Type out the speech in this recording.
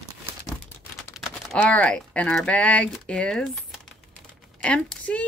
All right, and our bag is empty.